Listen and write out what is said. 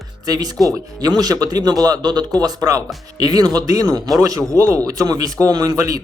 Цей військовий. Йому ще потрібна була додаткова справка. І він годину морочив голову цьому військовому інваліду.